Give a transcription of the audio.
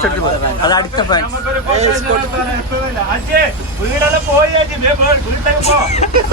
അത് അടുത്ത ഫാൻസ്. വീടെല്ലാം പോയി, വീട്ടിലേക്ക് പോ.